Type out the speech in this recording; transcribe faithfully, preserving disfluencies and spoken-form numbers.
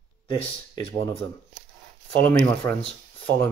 This is one of them. Follow me, my friends, follow